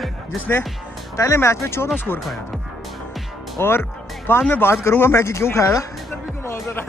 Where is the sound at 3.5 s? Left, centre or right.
Centre.